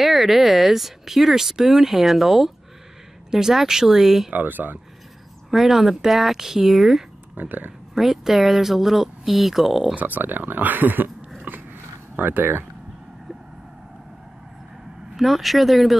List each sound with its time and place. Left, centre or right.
0.0 s speech: centre
4.3 s speech: right
5.5 s speech: centre
7.3 s speech: right
7.9 s speech: centre
9.9 s speech: right
11.5 s biting: right
12.2 s speech: right
15.1 s speech: centre